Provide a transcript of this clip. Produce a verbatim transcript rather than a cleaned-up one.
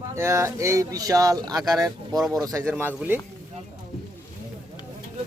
আহ, এই বিশাল আকারের বড় বড় সাইজের মাছগুলি।